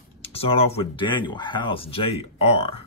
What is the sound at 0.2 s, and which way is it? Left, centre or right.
Speech, centre.